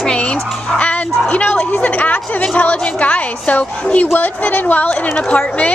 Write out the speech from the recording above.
Trained, and you know, he's an active, intelligent guy, so he would fit in well in an apartment.